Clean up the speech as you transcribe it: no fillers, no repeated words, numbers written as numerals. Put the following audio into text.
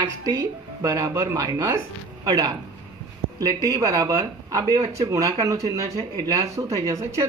5t બરાબર -18. એટલે T બરાબર, આ બે વચ્ચે ગુણાકારનું ચિહ્ન છે, એટલે આ શું થઈ જશે? છેદ.